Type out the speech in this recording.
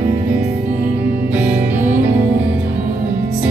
Thing when it hurts.